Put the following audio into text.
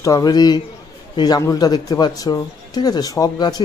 Strawberry, এই জামরুলটা দেখতে পাচ্ছ, ঠিক আছে? সব গাছই।